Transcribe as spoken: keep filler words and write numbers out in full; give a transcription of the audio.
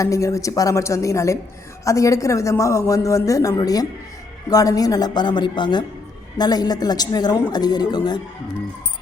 நீங்கள் வச்சு பராமரித்து வந்தீங்கனாலே அதை எடுக்கிற விதமாக அவங்க வந்து வந்து நம்மளுடைய கார்டனையும் நல்லா பராமரிப்பாங்க. நல்ல இல்லத்தில் லட்சுமிகரமும் அதிகரிக்குங்க.